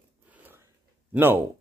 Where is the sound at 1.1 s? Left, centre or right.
Right.